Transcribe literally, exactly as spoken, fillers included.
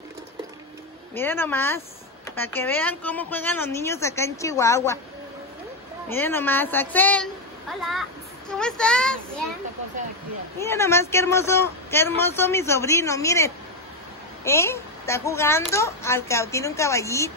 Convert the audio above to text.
Miren nomás, para que vean cómo juegan los niños acá en Chihuahua. Miren nomás, Axel. Hola. ¿Cómo estás? Bien. Miren nomás, qué hermoso, qué hermoso mi sobrino, miren. ¿Eh? Está jugando, al tiene un caballito.